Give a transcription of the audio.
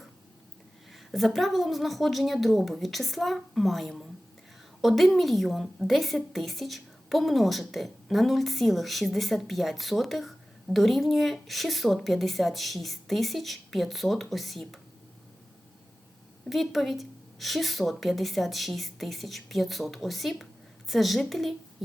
За правилом знаходження дробу від числа маємо 1 мільйон 10 тисяч помножити на 0,65 дорівнює 656 тисяч 500 осіб. Відповідь: 656 тисяч 500 осіб – це жителі.